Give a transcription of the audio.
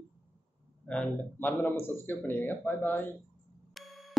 And மறந்துடாமல் subscribe பண்ணிடுங்க. பாய் பாய்.